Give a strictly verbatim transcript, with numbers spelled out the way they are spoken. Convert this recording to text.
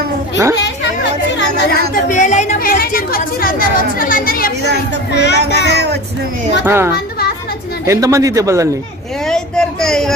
ఎంతమంది దెబ్బలు తగిలినాయి? ఏ ఇద్దరు.